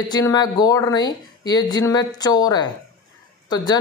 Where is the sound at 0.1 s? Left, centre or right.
Centre.